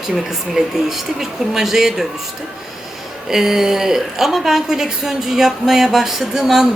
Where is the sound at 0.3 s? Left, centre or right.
Centre.